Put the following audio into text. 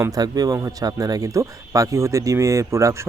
থাকবে এবং হচ্ছে আপনারা কিন্তু পাখি হতে ডিমের প্রোডাকশন।